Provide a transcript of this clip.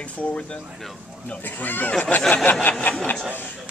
Forward then? No. No, you're playing goal.